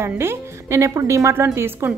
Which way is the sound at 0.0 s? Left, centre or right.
Right.